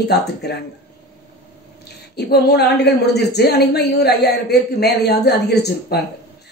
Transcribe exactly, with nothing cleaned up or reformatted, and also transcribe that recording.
காத்திருக்கிறாங்க. இப்போ மூணு ஆண்டுகள் முடிஞ்சிருச்சு. அநேகமாக இன்னொரு ஐயாயிரம் பேருக்கு மேலேயாவது அதிகரிச்சிருப்பாங்க.